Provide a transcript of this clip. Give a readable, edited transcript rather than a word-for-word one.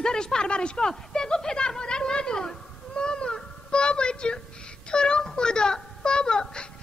بذارش پرورشگاه، بگو پدر مادر نداره. مامان، بابا جون، تو رو خدا بابا.